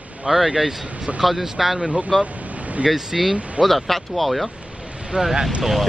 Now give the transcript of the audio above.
All right, guys. So Cousin Stan went hook up. You guys seen? What was that? Fat To'au, yeah? Fat To'au.